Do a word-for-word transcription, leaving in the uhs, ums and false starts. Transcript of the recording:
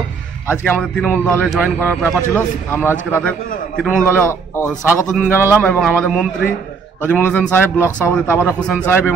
আজকে আমাদের তৃণমূল দলে জয়েন করার ব্যাপার ছিল, আমরা আজকে তাদের তৃণমূল দলে স্বাগত জানালাম এবং আমাদের মন্ত্রী তাজিমুল হোসেন সাহেব, ব্লক সভাপতি তাবারক হোসেন সাহেব।